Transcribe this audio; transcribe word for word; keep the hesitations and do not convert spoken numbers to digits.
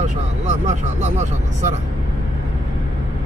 ما شاء الله ما شاء الله ما شاء الله الصراحة.